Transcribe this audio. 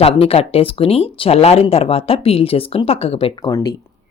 స్టవ్ని కట్టేసుకుని చల్లారిన తర్వాత పీల్ చేసుకుని పక్కకు పెట్టుకోండి.